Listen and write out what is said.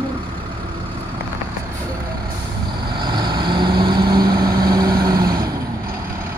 (no speech)